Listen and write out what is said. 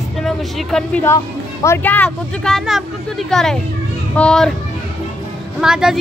में श्रीखंड भी था। और क्या कुछ खाना आपको क्यों दिखा रहे। और माता जी।